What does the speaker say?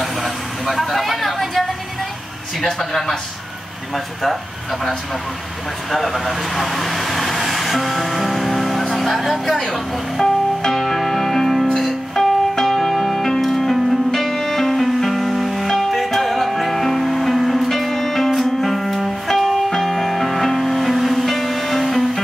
Apa ya nama jalan ini tadi? Sindas Pancuran Mas. 5 juta 850. 5.850. Masih ada kah yo? Beda ya lagunya.